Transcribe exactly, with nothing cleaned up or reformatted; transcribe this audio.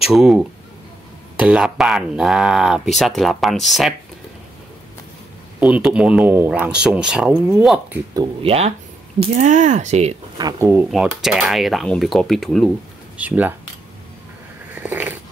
Tujuh, delapan. Nah, bisa delapan set untuk mono langsung serwot gitu ya. Ya, sih aku ngoceh aja, tak ngombe kopi dulu. Bismillah.